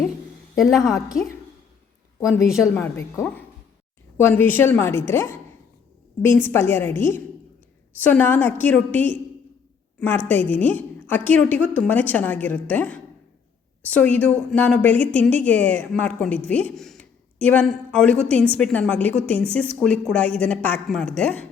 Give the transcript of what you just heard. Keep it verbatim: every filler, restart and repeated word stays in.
ಎಲ್ಲ ಹಾಕಿ ಒಂದು ವಿಷಲ್ ಮಾಡಬೇಕು. ಒಂದು ವಿಷಲ್ ಮಾಡಿದರೆ ಬೀನ್ಸ್ ಪಲ್ಯ ರೆಡಿ. ಸೊ ನಾನು ಅಕ್ಕಿ ರೊಟ್ಟಿ ಮಾಡ್ತಾಯಿದ್ದೀನಿ. ಅಕ್ಕಿ ರೊಟ್ಟಿಗೂ ತುಂಬಾ ಚೆನ್ನಾಗಿರುತ್ತೆ. ಸೊ ಇದು ನಾನು ಬೆಳಗ್ಗೆ ತಿಂಡಿಗೆ ಮಾಡ್ಕೊಂಡಿದ್ವಿ. ಈವನ್ ಅವಳಿಗೂ ತಿನ್ನಿಸ್ಬಿಟ್ಟು ನನ್ನ ಮಗಳಿಗೂ ತಿನ್ನಿಸಿ ಸ್ಕೂಲಿಗೆ ಕೂಡ ಇದನ್ನೇ ಪ್ಯಾಕ್ ಮಾಡಿದೆ.